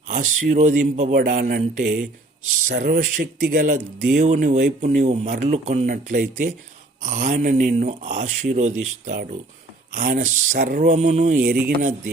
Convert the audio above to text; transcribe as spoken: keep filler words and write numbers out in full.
ఆశీర్వదింపబడాలంటే సర్వశక్తి గల దేవుని వైపు నీవు మరలుకొన్నట్లయితే ఆయన నిన్ను ఆశీర్వదిస్తాడు. ఆయన సర్వమును ఎరిగిన.